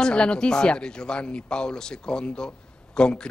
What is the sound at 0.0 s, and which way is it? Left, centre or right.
A man's voice, centre.